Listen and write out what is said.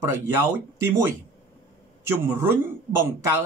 ប្រយោជន៍ទី1 ជំរុញបង្កើន។